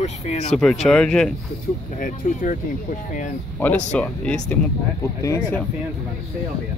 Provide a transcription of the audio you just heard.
Supercharger. Olha só, esse tem uma potência.